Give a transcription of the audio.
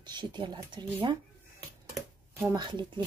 هادشي ديال العطريه وما خليت ليه.